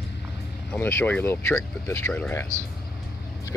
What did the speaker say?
I'm going to show you a little trick that this trailer has. It's